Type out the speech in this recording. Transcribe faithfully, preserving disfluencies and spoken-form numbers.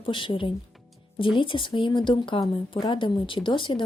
Поширень. Діліться своїми думками, порадами чи досвідом.